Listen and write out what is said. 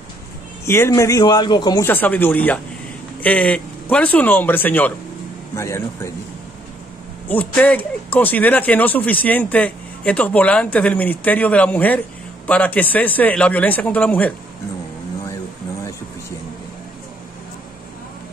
Y él me dijo algo con mucha sabiduría. ¿Cuál es su nombre, señor? Mariano Félix. ¿Usted considera que no es suficiente estos volantes del Ministerio de la Mujer para que cese la violencia contra la mujer? No, no es suficiente.